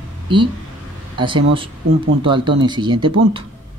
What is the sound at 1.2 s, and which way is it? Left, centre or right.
Speech, centre.